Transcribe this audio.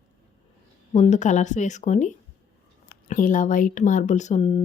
ముందు కలర్స్ వేసుకొని ఇలా వైట్ మార్బుల్స్.